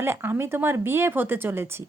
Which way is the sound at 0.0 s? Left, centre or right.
Right.